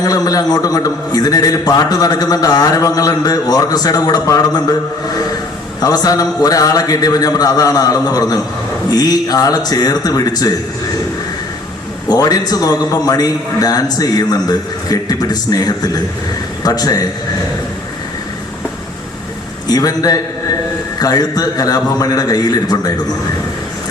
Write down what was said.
ഞങ്ങൾ തമ്മിൽ അങ്ങോട്ടും ഇങ്ങോട്ടും ഇതിനിടയിൽ പാട്ട് നടക്കുന്നുണ്ട്, ആരവങ്ങളുണ്ട്, ഓർക്കസ്ട്രയുടെ കൂടെ പാടുന്നുണ്ട്. അവസാനം ഒരാളെ കിട്ടിയപ്പോൾ ഞാൻ പറഞ്ഞു അതാണ് ആളെന്ന് പറഞ്ഞു. ഈ ആളെ ചേർത്ത് പിടിച്ച് ഓഡിയൻസ് നോക്കുമ്പോൾ മണി ഡാൻസ് ചെയ്യുന്നുണ്ട് കെട്ടിപ്പിടിച്ച് സ്നേഹത്തിൽ. പക്ഷേ ഇവന്റെ കഴുത്ത് കലാഭവൻ മണിയുടെ കയ്യിലിരിപ്പുണ്ടായിരുന്നു.